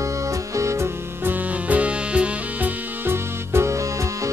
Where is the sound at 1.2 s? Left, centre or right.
Right.